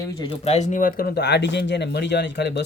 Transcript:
એવી છે. જો પ્રાઇસની વાત કરું તો આ ડિઝાઇન છે ને મળી જવાની છે ખાલી.